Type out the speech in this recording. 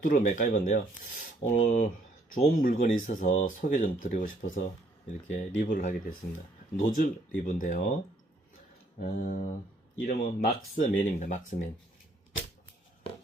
뚜루 맥가이버인데요. 오늘 좋은 물건이 있어서 소개 좀 드리고 싶어서 이렇게 리뷰를 하게 됐습니다. 노즐 리뷰인데요. 이름은 막스맨입니다. 막스맨.